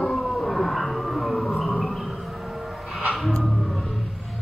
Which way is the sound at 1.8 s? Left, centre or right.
Centre.